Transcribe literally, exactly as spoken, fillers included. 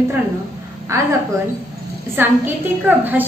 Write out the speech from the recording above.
मित्रांनो, आज आपण सांकेतिक भाषा.